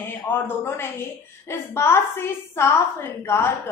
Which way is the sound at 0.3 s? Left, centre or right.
Left.